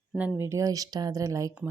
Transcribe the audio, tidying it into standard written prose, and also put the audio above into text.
ನನ್ನ ವಿಡಿಯೋ ಇಷ್ಟ ಆದರೆ ಲೈಕ್.